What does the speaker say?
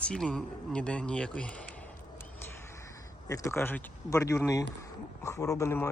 Цілі, ніде ніякої, як то кажуть, бордюрної хвороби немає.